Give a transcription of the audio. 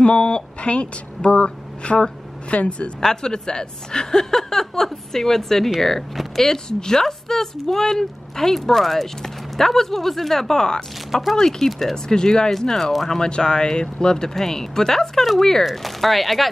Small paint burr for fences. That's what it says. Let's see what's in here. It's just this one paintbrush. That was what was in that box. I'll probably keep this because you guys know how much I love to paint, but that's kind of weird. All right, I got